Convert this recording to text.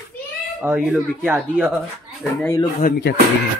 और ये लोग देखिए आदि और ये लोग घर में क्या कर रही है।